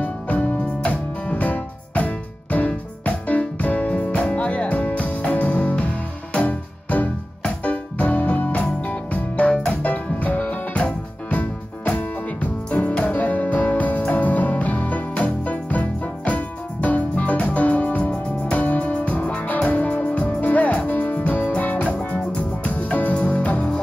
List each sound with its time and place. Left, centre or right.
0.0 s music: left